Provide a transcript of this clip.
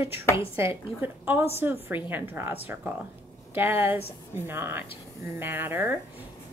Trace it. You could also freehand draw a circle. Does not matter.